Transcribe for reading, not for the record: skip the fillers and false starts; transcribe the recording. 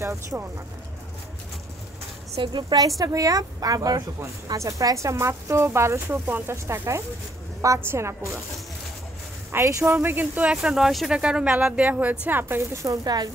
এটা হচ্ছে ওড়নাটা। সেগুলো প্রাইসটা ভাইয়া আবার? আচ্ছা, প্রাইসটা মাত্র 1250 টাকায় পাচ্ছেন আপুরা। আর এই শোরুমে কিন্তু একটা 900 টাকারও মেলা দেওয়া হয়েছে, আপনারা কিন্তু শোরুমটা আসবেন।